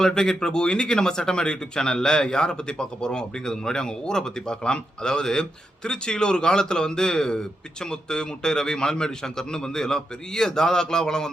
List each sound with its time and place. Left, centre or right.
0.0 s speech: centre